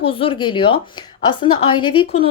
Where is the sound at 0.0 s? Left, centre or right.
Centre.